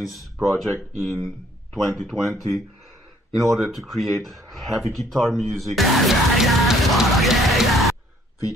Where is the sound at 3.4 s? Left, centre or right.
Centre.